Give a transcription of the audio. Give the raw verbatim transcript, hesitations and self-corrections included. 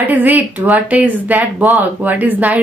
What is it? What is that bug? What is?